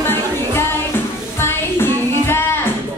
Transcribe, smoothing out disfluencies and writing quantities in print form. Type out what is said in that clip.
Mai hi dai, mai hi ra.